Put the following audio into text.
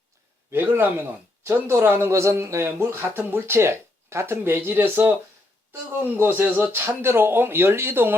왜 그러냐면은 전도라는 것은 같은 물체, 같은 매질에서 뜨거운 곳에서 찬 데로 열 이동을.